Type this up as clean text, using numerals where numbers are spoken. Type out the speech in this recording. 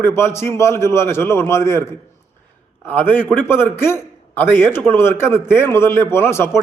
பால் சீம்பால்னு சொல்லுவாங்க, சொல்ல ஒரு மாதிரியாக இருக்குது. அதை குடிப்பதற்கு, அதை ஏற்றுக்கொள்வதற்கு அந்த தேன் முதல்ல போனால் சப்போர்ட்.